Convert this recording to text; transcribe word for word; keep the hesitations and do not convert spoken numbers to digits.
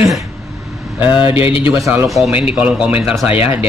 Uh, dia ini juga selalu komen di kolom komentar saya. Dia